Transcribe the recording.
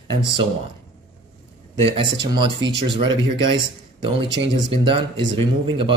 And so on. The SHMod features right over here, guys, the only change has been done is removing about